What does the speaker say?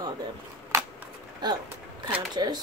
Call them. Oh, counters.